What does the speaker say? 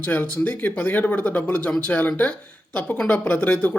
చేయాల్సింది. ఈ 17 విడత డబ్బులు జమ చేయాలంటే తప్పకుండా ప్రతి రైతు కూడా.